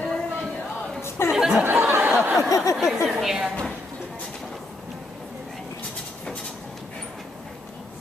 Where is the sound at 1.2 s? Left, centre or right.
Left.